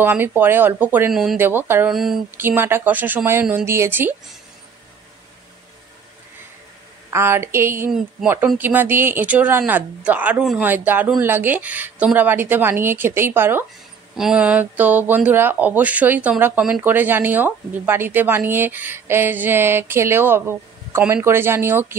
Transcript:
আমি পরে অল্প করে নুন দেব, কারণ কিমাটা কষার সময়ও নুন দিয়েছি। আর এই মটন কিমা দিয়ে এঁচোড় রান্না দারুণ হয়, দারুণ লাগে, তোমরা বাড়িতে বানিয়ে খেতেই পারো। তো বন্ধুরা অবশ্যই তোমরা কমেন্ট করে জানিও, বাড়িতে বানিয়ে খেলেও কমেন্ট করে জানিও।